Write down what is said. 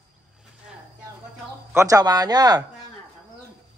Con chào bà nhá.